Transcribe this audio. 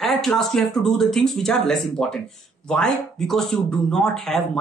At last, you have to do the things which are less important. Why? Because you do not have